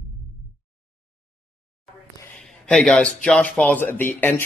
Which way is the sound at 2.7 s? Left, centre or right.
Centre.